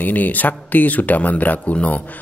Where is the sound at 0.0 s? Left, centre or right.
Left.